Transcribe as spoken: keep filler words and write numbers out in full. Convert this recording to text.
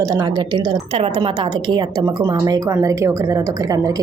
నాకు కట్టిన తర్వాత తర్వాత మా తాతకి, అత్తమ్మకు, మామయ్యకు అందరికీ ఒకరి తర్వాత ఒకరికి అందరికీ.